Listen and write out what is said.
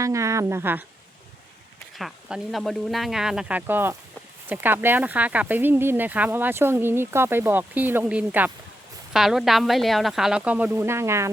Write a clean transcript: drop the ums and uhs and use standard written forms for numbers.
างานนะคะ ค่ะ ตอนนี้เรามาดูหน้างานนะคะ ก็ จะกลับแล้วนะคะ กลับไปวิ่งดินนะคะ เพราะว่าช่วงนี้นี่ก็ไปบอกที่ลงดินกับ ขารถดำไว้แล้วนะคะ แล้วก็มาดูหน้างาน